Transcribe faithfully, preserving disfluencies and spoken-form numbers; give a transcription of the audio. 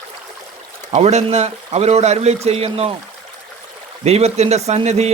അവിടുന്ന് അവരോട് അരുളി ചെയ്യുന്നു, ദൈവത്തിന്റെ സന്നിധിയിൽ.